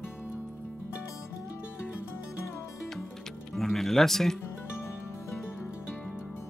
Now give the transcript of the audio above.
Un enlace.